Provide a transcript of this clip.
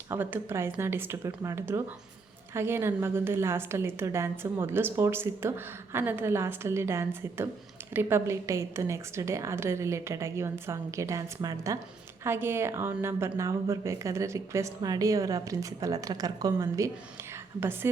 ಅವತ್ತು ಪ್ರೈಸ್ನ ಡಿಸ್ಟ್ರಿಬ್ಯೂಟ್ ಮಾಡಿದ್ರು. ಹಾಗೆ ನನ್ನ ಮಗಂದು ಲಾಸ್ಟಲ್ಲಿತ್ತು ಡ್ಯಾನ್ಸು. ಮೊದಲು ಸ್ಪೋರ್ಟ್ಸ್ ಇತ್ತು, ಆನಂತರ ಲಾಸ್ಟಲ್ಲಿ ಡ್ಯಾನ್ಸ್ ಇತ್ತು. ರಿಪಬ್ಲಿಕ್ ಡೇ ಇತ್ತು ನೆಕ್ಸ್ಟ್ ಡೇ, ಅದರ ರಿಲೇಟೆಡಾಗಿ ಒಂದು ಸಾಂಗ್ಗೆ ಡ್ಯಾನ್ಸ್ ಮಾಡ್ದೆ. ಹಾಗೆ ಅವನ್ನ ನಾವು ಬರಬೇಕಾದ್ರೆ ರಿಕ್ವೆಸ್ಟ್ ಮಾಡಿ ಅವರ ಪ್ರಿನ್ಸಿಪಲ್ ಹತ್ರ ಕರ್ಕೊಂಬಂದ್ವಿ. ಬಸ್.